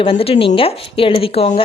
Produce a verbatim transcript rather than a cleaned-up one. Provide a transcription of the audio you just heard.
வந்துட்டு நீங்கள் எழுதிக்கோங்க.